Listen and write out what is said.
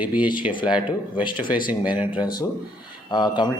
3 BHK flat, west facing main entrance, community.